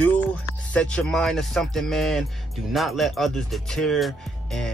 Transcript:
Do set your mind to something, man. Do not let others deter. And